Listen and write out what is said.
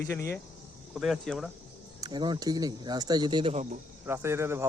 নিয়ে কোথায় যাচ্ছি আমরা? এখনো ঠিক নেই, রাস্তায় যেতে যেতে ভাববো। রাস্তায় যেতে যেতে।